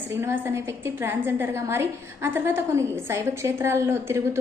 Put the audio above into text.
శ్రీనివాస్ అనే వ్యక్తి ట్రాన్స్జెండర్గా మారి ఆ తర్వాత కొన్ని శైవ క్షేత్రాల్లో తిరుగుతూ.